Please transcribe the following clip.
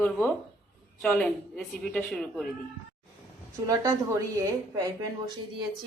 করব। চলেন রেসিপিটা শুরু করে দিই। চুলাটা ধরিয়ে ফ্রাই প্যান বসিয়ে দিয়েছি।